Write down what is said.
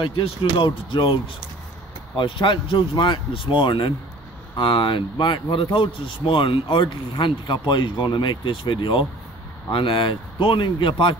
Right, this goes out to Jugs. I was chatting to Jugs Martin this morning, and Martin, what I told you this morning, our little handicap boy is going to make this video, and don't even get back.